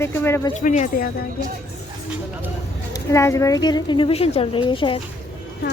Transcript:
देख के मेरा बचपन याद याद आ गया। राजबाड़ी की रिनोवेशन चल रही है शायद। हाँ।